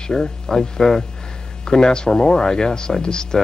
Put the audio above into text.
Sure. I've couldn't ask for more, I guess. I just.